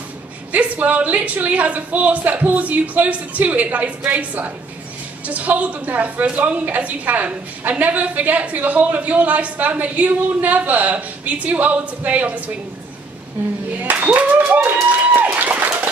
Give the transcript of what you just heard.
This world literally has a force that pulls you closer to it that is grace-like. Just hold them there for as long as you can, and never forget through the whole of your lifespan that you will never be too old to play on the swings. Yeah.